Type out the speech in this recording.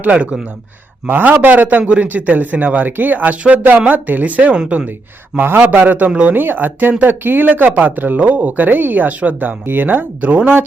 మాట్లాడుకుందాం. మహాభారతం గురించి తెలిసిన వారికి అశ్వత్థామ తెలిసే ఉంటుంది. మహాభారతంలోని అత్యంత కీలక పాత్రల్లో ఒకరే ఈ అశ్వత్థామ. ఈయన.